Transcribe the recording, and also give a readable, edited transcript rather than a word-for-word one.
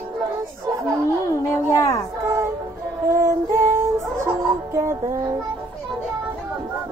Meow ya. And dance together.